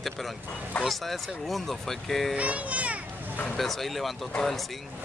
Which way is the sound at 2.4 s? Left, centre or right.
Right.